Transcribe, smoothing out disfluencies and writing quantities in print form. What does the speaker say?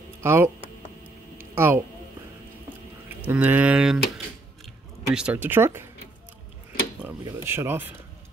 Out, out. And then restart the truck. Well, we got it shut off.